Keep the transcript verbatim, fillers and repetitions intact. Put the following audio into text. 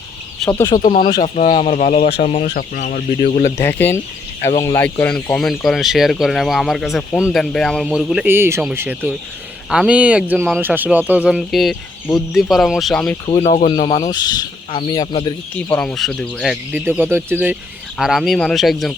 শত শত মানুষ, আপনারা আমার ভালোবাসার মানুষ, আপনারা আমার ভিডিওগুলো দেখেন এবং লাইক করেন, কমেন্ট করেন, শেয়ার করেন এবং আমার কাছে ফোন দেন, ভাই আমার মুরগিগুলো এই এই সমস্যা। তো আমি একজন মানুষ, আসলে অতজনকে বুদ্ধি পরামর্শ, আমি খুবই নগণ্য মানুষ, আমি আপনাদেরকে কি পরামর্শ দেবো? এক। দ্বিতীয় কথা হচ্ছে যে, আর আমি মানুষ একজন।